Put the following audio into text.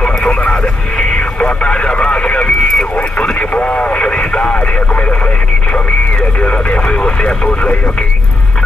Danada. Boa tarde, abraço, meu amigo. Tudo de bom, felicidade, recomendações, kit família. Deus abençoe você a todos aí, ok?